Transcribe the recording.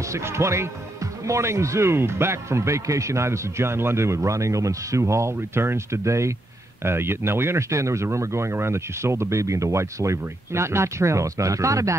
6:20, Morning Zoo, back from vacation. Hi, this is John London with Ron Engelman. Sue Hall returns today. Now, we understand there was a rumor going around that you sold the baby into white slavery. Not true. No, it's not true. Thought about